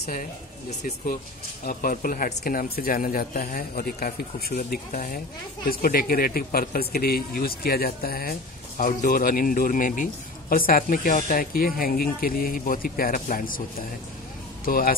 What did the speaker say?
है, जैसे इसको पर्पल हार्ट्स के नाम से जाना जाता है और ये काफ़ी खूबसूरत दिखता है। तो इसको डेकोरेटिव पर्पज़ के लिए यूज़ किया जाता है आउटडोर और इनडोर में भी। और साथ में क्या होता है कि ये हैंगिंग के लिए ही बहुत ही प्यारा प्लांट्स होता है। तो।